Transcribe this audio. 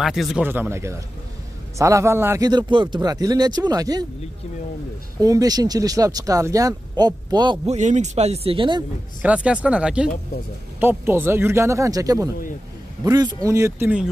Matizni ko'rsataman, akalar. Salafanlar kiydirib qo'yibdi, брат. Yili nechi buni, aka? Yili 2015. 15-yil ishlab chiqarilgan, oppoq, bu MX pozitsiya ekan. Краска si qanaqa, aka? Top toza. Top toza. Yurgani qancha, aka, buni? 117 ming.